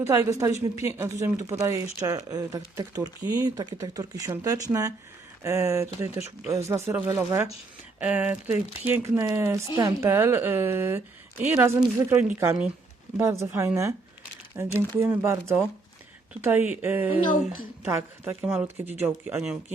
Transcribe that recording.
Tutaj dostaliśmy, tutaj mi tu podaje jeszcze tak, tekturki, takie tekturki świąteczne. Tutaj też z laserowe. Tutaj piękny stempel i razem z wykrojnikami. Bardzo fajne. Dziękujemy bardzo. Tutaj Aniołki. Tak, takie malutkie dzidziołki, aniołki.